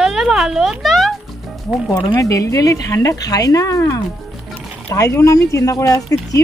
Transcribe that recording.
হলে ভালো হতো। ও গরমে ডেলি ডেলি ঠান্ডা খায় না, তাই জন্য আমি চিন্তা করে আজকে চিপস।